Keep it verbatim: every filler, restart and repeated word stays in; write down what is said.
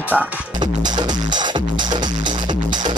Tá.